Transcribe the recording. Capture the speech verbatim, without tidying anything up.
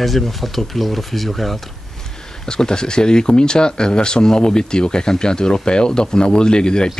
Abbiamo fatto più lavoro fisico che altro. Ascolta, si ricomincia verso un nuovo obiettivo che è il campionato europeo, dopo una World League direi.